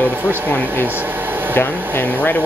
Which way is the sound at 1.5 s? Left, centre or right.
Left.